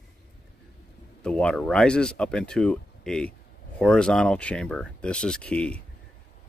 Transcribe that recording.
The water rises up into a horizontal chamber. This is key.